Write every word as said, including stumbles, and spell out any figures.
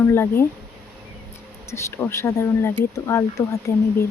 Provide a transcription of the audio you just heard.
লাগে, জাস্ট অসাধারণ লাগে। তো আলতো হাতে আমি বের।